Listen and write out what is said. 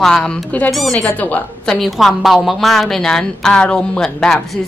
ความคือถ้าดูในกระจกอะจะมีความเบามากๆเลยนะอารมณ์เหมือนแบบ